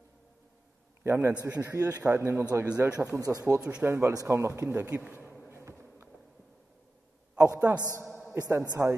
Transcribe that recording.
Wir haben ja inzwischen Schwierigkeiten in unserer Gesellschaft, uns das vorzustellen, weil es kaum noch Kinder gibt. Auch das ist ein Zeichen.